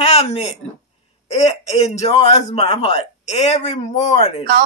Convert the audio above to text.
Commenting. It enjoys my heart every morning.